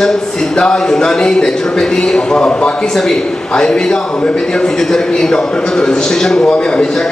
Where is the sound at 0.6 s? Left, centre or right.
Centre.